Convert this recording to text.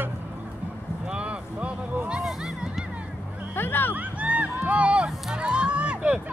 Ja, ga maar rond. Hallo. Schieten.